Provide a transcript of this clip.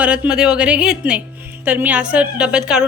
परतमध्ये वगैरे घेत नाही. तर मी असं डब्यात काढून.